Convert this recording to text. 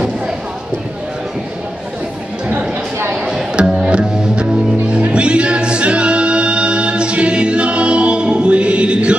We got such a long way to go.